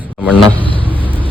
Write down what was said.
ನಮ್ಮಣ್ಣ.